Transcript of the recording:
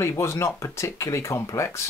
It was not particularly complex.